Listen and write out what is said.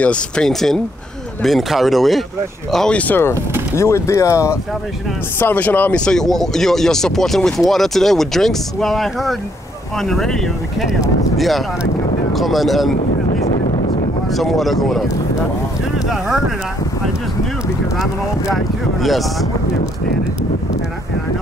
Yes, fainting, being carried away. How are you, sir? You with the Salvation Army. Salvation Army. So you're supporting with water today, with drinks? Well, I heard on the radio the chaos. So I thought I'd come down. Come and at least get some water. Some water going on. As soon as I heard it, I just knew, because I'm an old guy too, and I thought I wouldn't be able to stand it. And I know.